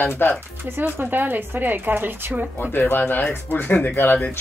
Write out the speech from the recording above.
Cantar. Les hemos contado la historia de Cara Lechuga. O te van a expulsar de Cara Lechuga.